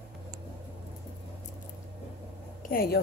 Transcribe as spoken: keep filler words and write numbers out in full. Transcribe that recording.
Okay, you'll